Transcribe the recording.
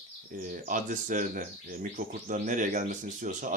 Adreslerini, mikrokurtların nereye gelmesini istiyorsa.